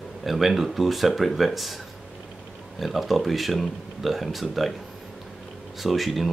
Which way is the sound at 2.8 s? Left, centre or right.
Centre.